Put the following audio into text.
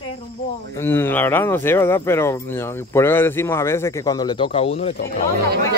La verdad no sé, ¿verdad? Pero no, por eso decimos a veces que cuando le toca a uno, le toca a uno.